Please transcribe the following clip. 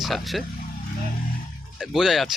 খাচ্ছে, বোঝা যাচ্ছে।